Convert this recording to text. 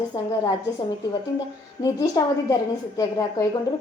ಸಂಘ ರಾಜ್ಯ ಸಮಿತಿ ವತಿಯಿಂದ ನಿರ್ದಿಷ್ಟಾವಧಿ ಧರಣಿ ಸತ್ಯಾಗ್ರಹ ಕೈಗೊಂಡರು.